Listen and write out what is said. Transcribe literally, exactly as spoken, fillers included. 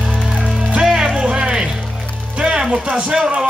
Teemu hei! Teemu, tää seuraava.